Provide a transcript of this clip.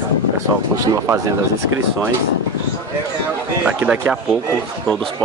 O pessoal continua fazendo as inscrições para que daqui a pouco todos